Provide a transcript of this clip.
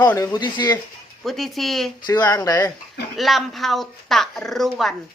เภานี่ผู้ที่สี่ ผู้ที่สี่ ชื่อว่าจั่งใด ลำเภาตะรุวัน